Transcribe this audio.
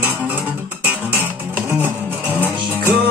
She